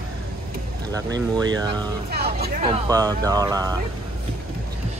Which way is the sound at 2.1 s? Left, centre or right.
Right.